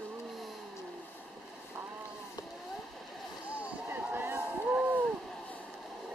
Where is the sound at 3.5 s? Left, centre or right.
Right.